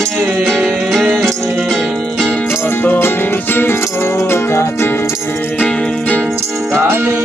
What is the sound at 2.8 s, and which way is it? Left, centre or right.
Music, left.